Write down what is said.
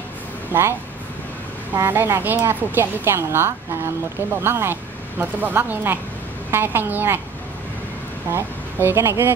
Đấy. Đây là cái phụ kiện đi kèm của nó, là một cái bộ móc này, một cái bộ móc như thế này, hai thanh như thế này. Đấy, thì cái này cứ.